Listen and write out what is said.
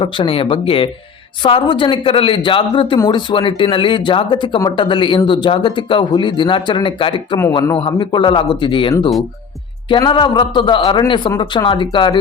ಸಂರಕ್ಷಣೆಯ ಬಗ್ಗೆ ಸಾರ್ವಜನಿಕರಲ್ಲಿ ಜಾಗೃತಿ ಮೂಡಿಸುವ ನಿಟ್ಟಿನಲ್ಲಿ ಜಾಗತಿಕ ಮಟ್ಟದಲ್ಲಿ ಇಂದು ಜಾಗತಿಕ ಹುಲಿ ದಿನಾಚರಣೆ ಕಾರ್ಯಕ್ರಮವನ್ನು ಹಮ್ಮಿಕೊಳ್ಳಲಾಗುತ್ತಿದೆ ಎಂದು ಕೆನರಾ ವೃತ್ತದ ಅರಣ್ಯ ಸಂರಕ್ಷಣಾಧಿಕಾರಿ.